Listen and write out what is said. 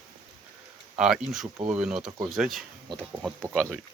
А іншу половину отако взяти, отако от показую.